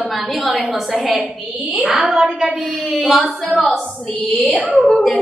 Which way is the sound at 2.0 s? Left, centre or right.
Centre.